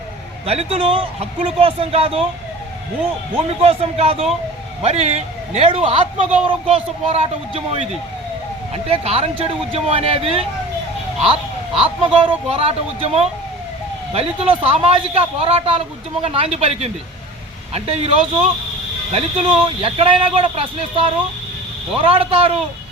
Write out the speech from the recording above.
దళితులు హక్కుల కోసం కాదు, భూమి కోసం కాదు, మరి నేడు ఆత్మగౌరవం కోసం పోరాట ఉద్యమం ఇది. అంటే కారంచేడు ఉద్యమం అనేది ఆత్మగౌరవ పోరాట ఉద్యమం, దళితుల సామాజిక పోరాటాలకు ఉద్యమంగా నాంది పలికింది. అంటే ఈరోజు దళితులు ఎక్కడైనా కూడా ప్రశ్నిస్తారు, పోరాడతారు.